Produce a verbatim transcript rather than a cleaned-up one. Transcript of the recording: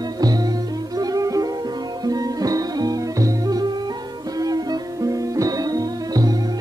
(no speech)